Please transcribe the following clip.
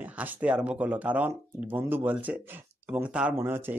হাসতে আরম্ভ করলো, কারণ বন্ধু বলছে এবং তার মনে হচ্ছে।